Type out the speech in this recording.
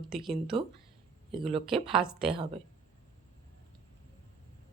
অবধি কিন্তু এগুলোকে ভাজতে হবে।